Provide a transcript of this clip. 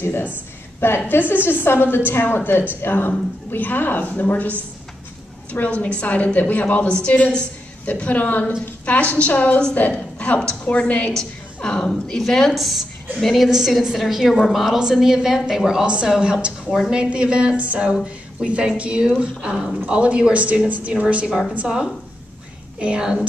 Do this. But this is just some of the talent that we have, and we're just thrilled and excited that we have all the students that put on fashion shows, that helped coordinate events. Many of the students that are here were models in the event. They were also helped to coordinate the event. So we thank you. All of you are students at the University of Arkansas. And